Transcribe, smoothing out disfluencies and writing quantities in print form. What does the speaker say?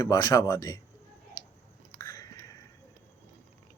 বাসা বাঁধে।